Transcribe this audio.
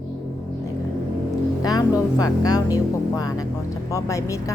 นะคะ ด้ามรวมฝัก 9 นิ้วกว่าๆนะคะเฉพาะใบมีดก็